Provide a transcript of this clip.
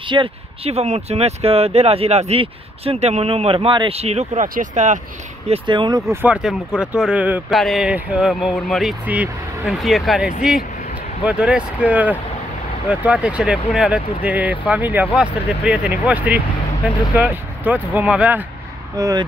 Share și vă mulțumesc că de la zi la zi suntem în număr mare și lucrul acesta este un lucru foarte îmbucurător pe care mă urmăriți în fiecare zi. Vă doresc toate cele bune alături de familia voastră, de prietenii voștri, pentru că tot vom avea.